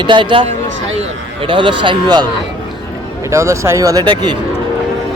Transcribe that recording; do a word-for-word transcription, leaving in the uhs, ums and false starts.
এটা এটা এটা হলো শাহিওয়াল, এটা হলো শাহিওয়াল। এটা কি?